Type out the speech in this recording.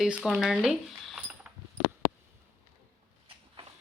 తీసుకోండి.